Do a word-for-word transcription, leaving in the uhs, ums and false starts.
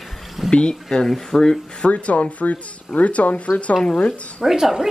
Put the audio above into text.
Beet and fruit, fruits on fruits, roots on fruits on roots? Roots on roots.